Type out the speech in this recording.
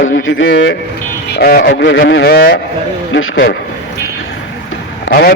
রাজনীতিতে অগ্রগামী হওয়া দুষ্কর। আমার।